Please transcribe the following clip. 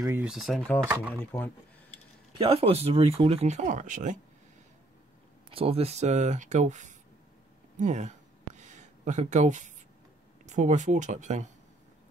Reuse the same casting at any point. But yeah, I thought this was a really cool looking car actually. Sort of this Golf, yeah, like a Golf 4x4 type thing.